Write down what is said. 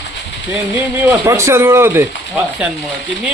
ते नेहमी होतं. पक्षांमुळे होते. पक्षांमुळे ते.